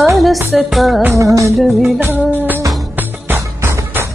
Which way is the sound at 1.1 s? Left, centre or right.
Right.